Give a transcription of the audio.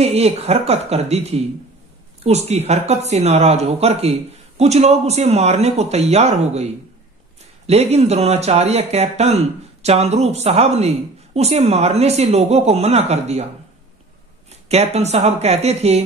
एक हरकत कर दी थी। उसकी हरकत से नाराज होकर के कुछ लोग उसे मारने को तैयार हो गए, लेकिन द्रोणाचार्य कैप्टन चांदरूप साहब ने उसे मारने से लोगों को मना कर दिया। कैप्टन साहब कहते थे।